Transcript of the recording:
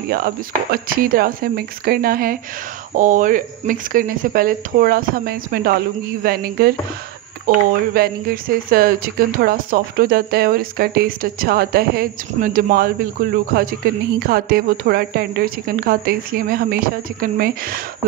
अब इसको अच्छी तरह से मिक्स करना है और मिक्स करने से पहले थोड़ा सा मैं इसमें डालूँगी विनेगर, और विनेगर से चिकन थोड़ा सॉफ्ट हो जाता है और इसका टेस्ट अच्छा आता है। जमाल बिल्कुल रूखा चिकन नहीं खाते, वो थोड़ा टेंडर चिकन खाते हैं, इसलिए मैं हमेशा चिकन में।